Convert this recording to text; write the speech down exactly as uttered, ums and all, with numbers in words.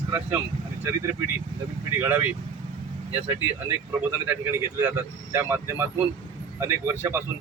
संस्कारक्षम आणि चरित्र पिढी, नवीन पिढी घडावी यासाठी अनेक प्रबोधने त्या ठिकाणी घेतले जातात. त्या माध्यमातून अनेक वर्षापासून.